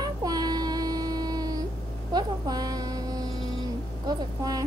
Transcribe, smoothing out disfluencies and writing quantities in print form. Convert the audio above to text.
Quack, quack, quack, quack, quack, quack.